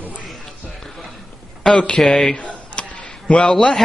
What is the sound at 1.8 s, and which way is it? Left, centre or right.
Speech, centre.